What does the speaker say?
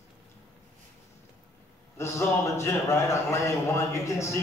This is all legit, right? I'm laying one. You can see.